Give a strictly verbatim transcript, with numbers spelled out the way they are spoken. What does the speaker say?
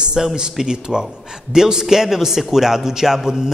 Espiritual. Deus quer ver você curado, o diabo não.